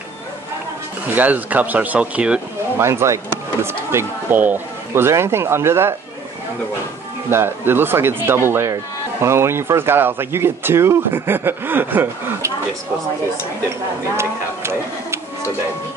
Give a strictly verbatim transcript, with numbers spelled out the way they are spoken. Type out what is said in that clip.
You guys' cups are so cute. Mine's like this big bowl. Was there anything under that? Under what? That it looks like it's double layered. When, when you first got it, I was like, you get two? You're supposed to dip only like halfway, so that.